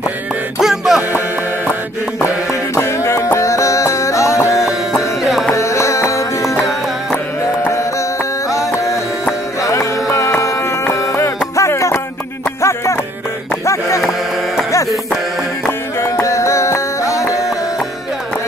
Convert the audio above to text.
Kwimba. Haka, haka, haka. Yes.